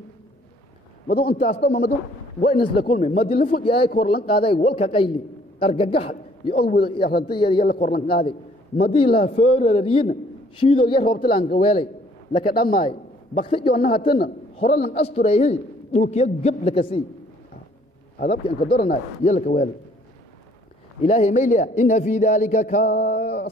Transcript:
Madu intaas dhama madu waa inas la kulmay madi la fujiyay kor lan qaaday walka qayli argagax iyo og wada ranta yar la kor lan qaaday madii la foorariyina shiido yar roobta lan gaweelay laka dhamaay bakti joona hatana hore lan astureeyay dhulkiya gab la kasii adabki anka doranay yalla ka weelay. Ilaahay mayliya inna fi dhalika ka.